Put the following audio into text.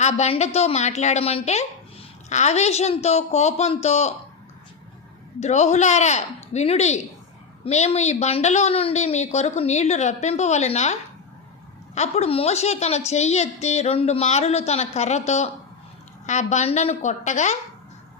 ఆ బండతో మాట్లాడమంటే ఆవేశంతో, కోపంతో, ద్రోహులారా వినుడి, మేము ఈ బండలో నుండి మీ కొరకు నీళ్లు రప్పింపవలెనా? అప్పుడు మోషే తన చెయ్యి ఎత్తి రెండు మారులు తన కర్రతో ఆ బండను కొట్టగా.